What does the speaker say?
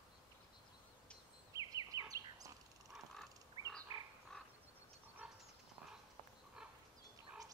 (no speech)